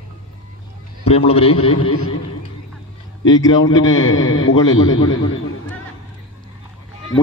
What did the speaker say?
പ്രിയമുള്ളവരെ, ഈ ഗ്രൗണ്ടിന് മുകളിൽ.